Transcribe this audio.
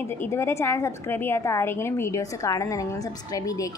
ഇതുവരെ channel subscribe ചെയ്യാത്ത ആരെങ്കിലും വീഡിയോസ് കാണുന്നുണ്ടെങ്കിൽ സബ്സ്ക്രൈബ് ചെയ്തേക്കുക.